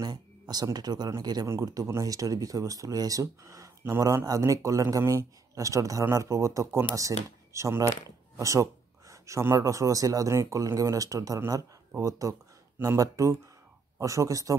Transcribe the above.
আছাম টেটৰ কাৰণে কেইটামান গুৰুত্বপূৰ্ণ হিষ্টৰী বিষয়বস্তু লৈ আহিছোঁ। নম্বৰ 1, আধুনিক কল্যাণকামী ৰাষ্ট্ৰৰ ধাৰণাৰ প্ৰৱৰ্তক কোন আছিল? সম্ৰাট অশোক। সম্ৰাট অশোক আছিল আধুনিক কল্যাণকামী ৰাষ্ট্ৰৰ ধাৰণাৰ প্ৰৱৰ্তক। নম্বৰ 2, অশোক স্তম্ভ।